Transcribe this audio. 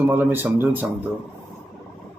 तुम्हाला मी समजून सांगतो.